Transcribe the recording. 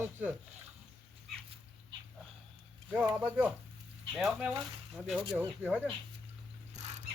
છે. બેહો, આ બાજુ બેહો. બેહો મહેમાન. હા, બેહો બેહો બેહો છે.